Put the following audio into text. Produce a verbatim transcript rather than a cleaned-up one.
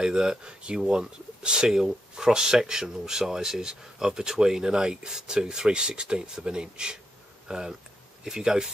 That you want seal cross-sectional sizes of between an eighth to three sixteenths of an inch. Um, if you go